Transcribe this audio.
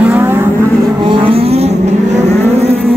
(no speech)